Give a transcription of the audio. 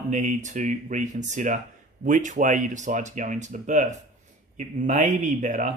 Need to reconsider which way you decide to go into the birth. It may be better.